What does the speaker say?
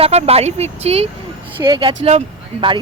এখন বাড়ি ফিরছি, সে গেছিল বাড়ি।